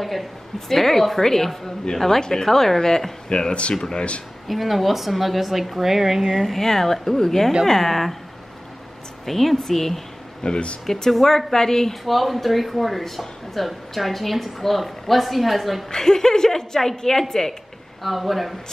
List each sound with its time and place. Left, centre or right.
0.0 s a woman's voice: centre
3.3 s speech: left
4.5 s speech: centre
6.2 s a woman's voice: centre
9.2 s a woman's voice: centre
10.4 s speech: left
10.9 s a woman's voice: centre
12.0 s speech: centre
15.9 s a woman's voice: centre
18.0 s speech: centre